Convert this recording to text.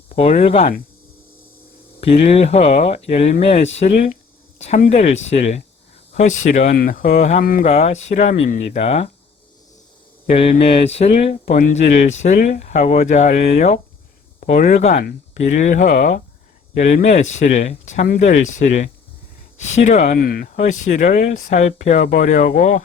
볼간, 빌허, 열매실, 참될실, 허실은 허함과 실함입니다. 열매실, 본질실, 하고자 할 욕, 볼간, 빌허, 열매실, 참될실, 실은 허실을 살펴보려고.